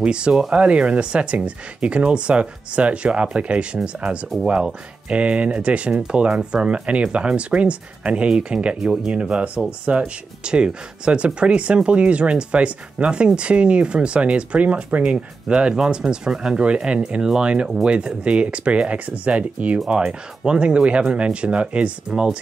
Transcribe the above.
We saw earlier in the settings. You can also search your applications as well. In addition, pull down from any of the home screens, and here you can get your universal search too. So it's a pretty simple user interface, nothing too new from Sony. It's pretty much bringing the advancements from Android N in line with the Xperia XZ UI. One thing that we haven't mentioned though is